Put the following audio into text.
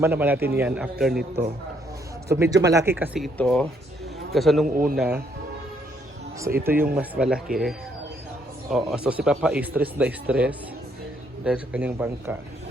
Naman natin yan after nito. So medyo malaki kasi ito kasi nung una. So ito yung mas malaki. Oo, so si Papa is stress na stress dahil sa kanyang bangka.